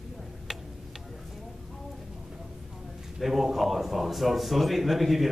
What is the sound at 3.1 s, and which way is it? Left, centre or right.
A man's voice, centre.